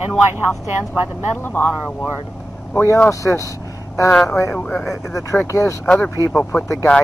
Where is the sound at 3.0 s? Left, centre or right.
Left.